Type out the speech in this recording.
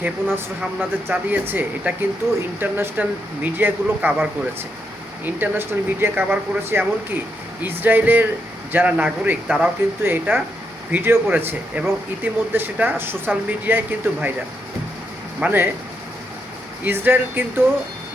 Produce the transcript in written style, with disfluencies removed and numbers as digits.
ক্ষেপণাস্ত্র হামলা যে চালিয়েছে, এটা কিন্তু ইন্টারন্যাশনাল মিডিয়াগুলো কাভার করেছে, international media cover করেছে। এমনকি ইসরায়েলের যারা নাগরিক তারাও কিন্তু এটা ভিডিও করেছে এবং ইতিমধ্যে সেটা সোশ্যাল মিডিয়ায় কিন্তু ভাইরাল। মানে ইসরায়েল কিন্তু